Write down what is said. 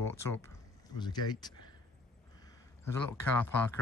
Walked up, there was a gate. There's a little car park.